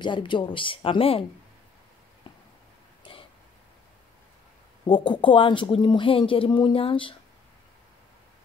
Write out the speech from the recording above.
Byari byoroshye. Amen. Ngo kuko wanjugunye umuhengeri mu nyanja.